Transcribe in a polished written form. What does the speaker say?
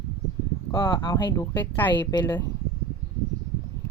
ก็เอาให้ดูใกล้ๆ ไปเลย